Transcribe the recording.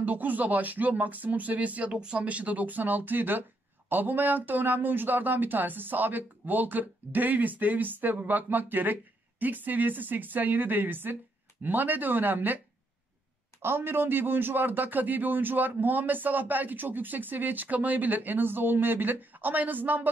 89'la başlıyor. Maksimum seviyesi ya 95 ya da 96 idi. Aubameyang da önemli oyunculardan bir tanesi. Sağ bek Walker, Davies. Davies'te bakmak gerek. İlk seviyesi 87 Davies'in. Mane de önemli. Almiron diye bir oyuncu var. Daka diye bir oyuncu var. Muhammed Salah belki çok yüksek seviyeye çıkamayabilir. En hızlı olmayabilir. Ama en azından